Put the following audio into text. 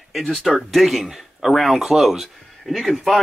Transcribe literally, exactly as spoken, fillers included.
and just start digging around clothes. And you can find